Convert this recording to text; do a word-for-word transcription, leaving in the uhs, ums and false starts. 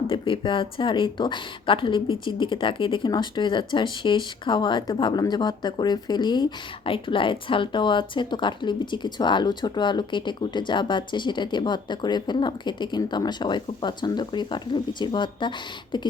পেঁপে আছে। আর এই তো কাঁঠালি বিচির দিকে তাকিয়ে দেখে নষ্ট হয়ে যাচ্ছে আর শেষ খাওয়া, তো ভাবলাম যে ভর্তা করে ফেলি। আর একটু লাউয়ের ছালটাও আছে, তো কাঁঠালি বিচি কিছু আলু, ছোট আলু কেটে কুটে যা বাঁচে সেটা দিয়ে ভর্তা করে ফেললাম। খেতে কিন্তু আমরা সবাই খুব পছন্দ করি কাঁঠালি বিচির ভর্তা। তো।